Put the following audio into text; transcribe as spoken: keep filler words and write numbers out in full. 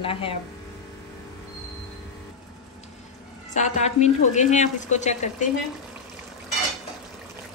है। अब सात आठ मिनट हो गए हैं, अब इसको चेक करते हैं।